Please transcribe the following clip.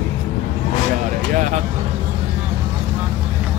Got it. Yeah.